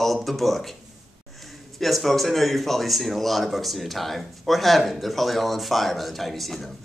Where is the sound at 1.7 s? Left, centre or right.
Centre.